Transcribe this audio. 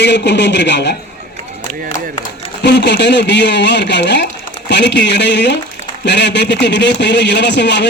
கொண்டு வந்திருக்காங்க. புதுக்கோட்டையில விஓவா இருக்காங்க. பணிக்கு இடையிலையும் நிறைய பேத்துக்கு விதை பயிரை இலவசமாக.